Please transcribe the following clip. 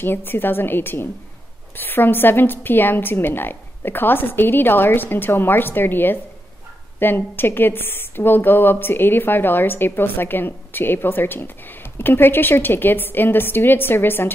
2018, from 7 p.m. to midnight. The cost is $80 until March 30th. Then tickets will go up to $85 April 2nd to April 13th. You can purchase your tickets in the Student Service Center.